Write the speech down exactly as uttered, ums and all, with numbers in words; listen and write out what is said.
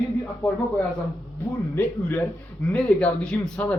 Bir akvaryuma koyarsan bu ne ürer ne de kardeşim sana.